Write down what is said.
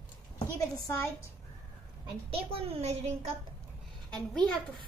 Keep it aside and take one measuring cup, and we have to